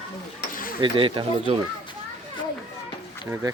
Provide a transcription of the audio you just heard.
এই যে এটা হলো জমি।